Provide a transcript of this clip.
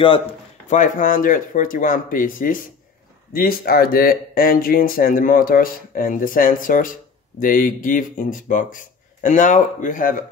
Got 541 pieces. These are the engines and the motors and the sensors they give in this box. And now we have